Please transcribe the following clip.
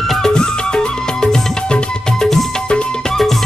(no speech)